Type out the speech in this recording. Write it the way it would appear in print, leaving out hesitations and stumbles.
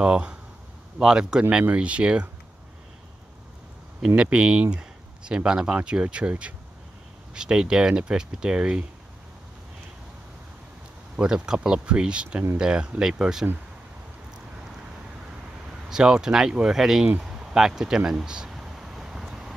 A lot of good memories here in Nepean St. Bonaventure Church. Stayed there in the presbytery with a couple of priests and a layperson. So tonight we're heading back to Timmins.